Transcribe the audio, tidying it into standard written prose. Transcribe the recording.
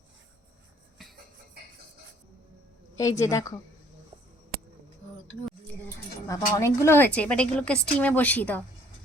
এই যে দেখো বাবা, অনেকগুলো হয়েছে। এবার এগুলোকে স্টিমে বসিয়ে দাও।